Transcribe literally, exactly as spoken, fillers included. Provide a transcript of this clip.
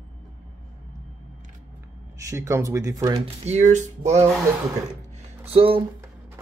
She comes with different ears. Well, let's look at it. So.